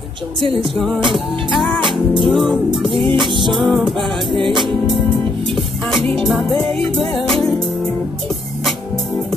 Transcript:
Till it's gone. I do need somebody. I need my baby.